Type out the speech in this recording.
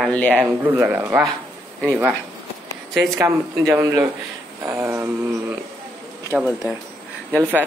ले आए ग्लू वाला, वाह नहीं वाह। सही काम जब हम लोग क्या बोलते हैं जब।